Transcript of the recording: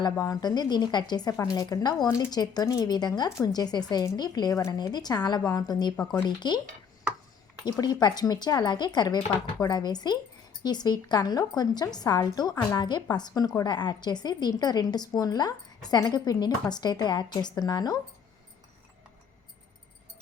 బాగుంటుంది. దీన్ని కట్ చేసే పని లేకుండా ఓన్లీ చేత్తోని ఈ విధంగా తుంచేసేసేయండి. ఫ్లేవర్ అనేది చాలా బాగుంటుంది ఈ పకోడీకి. ఇప్పుడు ఈ పచ్చిమిర్చి అలాగే కరివేపాకు కూడా వేసి ఈ స్వీట్ కార్న్లో కొంచెం సాల్టు అలాగే పసుపును కూడా యాడ్ చేసి దీంట్లో 2 స్పూన్ల శనగపిండిని ఫస్ట్ అయితే యాడ్ చేస్తున్నాను.